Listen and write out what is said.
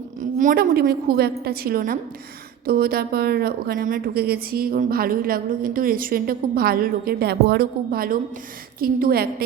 মোটামুটি, মানে খুব একটা ছিল না। তো তারপর ওখানে আমরা ঢুকে গেছি এবং ভালোই লাগলো। কিন্তু রেস্টুরেন্টটা খুব ভালো, লোকের ব্যবহারও খুব ভালো। কিন্তু একটা।